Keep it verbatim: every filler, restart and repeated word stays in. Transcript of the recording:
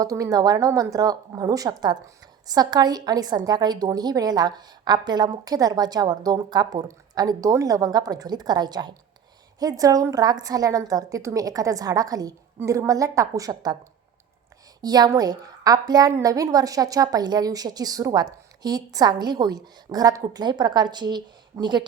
तुम्ही नवार्णव मंत्र म्हणू शकतात. सकाळी आणि संध्याकाळी दोन्ही वेळेला आपल्याला मुख्य दरवाजावर दोन कापूर आणि दोन लवंगा प्रज्वलित करायच्या आहे. हे जळून राख झाल्यानंतर ते तुम्ही एखाद्या झाडाखाली निर्मल्यात टाकू शकतात. यामुळे आपल्या नवीन वर्षाच्या पहिल्या दिवसाची सुरुवात ही चांगली होईल. घरात कुठल्याही प्रकारची निगेटिव्ह.